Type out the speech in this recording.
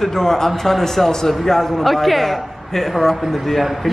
The door. I'm trying to sell, so if you guys want to buy that, hit her up in the DM.